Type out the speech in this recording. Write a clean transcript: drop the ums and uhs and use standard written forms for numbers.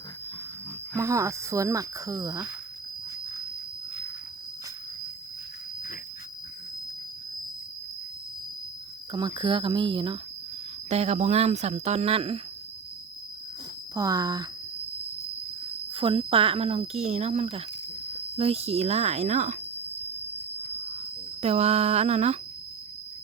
มาเหาะสวนหมักเขือ ก็มะเขือก็มีอยู่เนาะ แต่ก็บ่งามสำตอนนั้น เพราะว่า ฝนปะมันน้องกี้นี่เนาะมันก็ เลยขี่หลายเนาะ แต่ว่าอันนั้นเนาะ